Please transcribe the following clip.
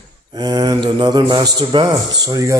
And another master bath. So you got